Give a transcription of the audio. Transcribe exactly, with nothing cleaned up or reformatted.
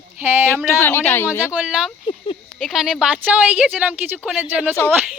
হ্যাঁ, আমরা অনেক একটুখানি time এ। মজা করলাম এখানে, বাচ্চা হয়ে গিয়েছিলাম কিছুক্ষণের জন্য সবাই।